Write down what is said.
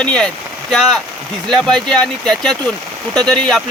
आहेत त्या भिजल्या पाहिजे आणि त्याच्यातून कुठंतरी आपल्या.